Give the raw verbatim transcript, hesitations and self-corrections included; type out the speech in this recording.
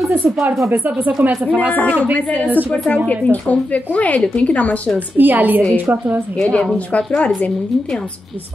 Você suporta uma pessoa, a pessoa começa a falar, você fica Não, mas era suportar pensando, tipo assim, o quê? Tem que ai, tá, conviver com ele, eu tenho que dar uma chance pra E ali é vinte e quatro horas. E ali é vinte e quatro horas, é muito intenso.